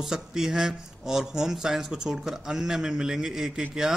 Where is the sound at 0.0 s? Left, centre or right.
Centre.